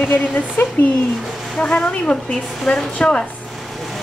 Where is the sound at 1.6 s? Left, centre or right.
Left.